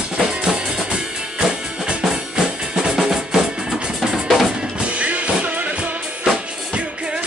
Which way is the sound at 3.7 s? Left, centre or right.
Centre.